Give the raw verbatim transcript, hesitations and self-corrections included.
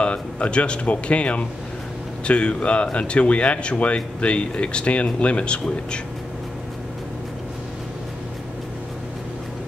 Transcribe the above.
Uh, adjustable cam to uh, until we actuate the extend limit switch.